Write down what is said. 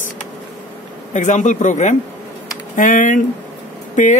Example program, and pay.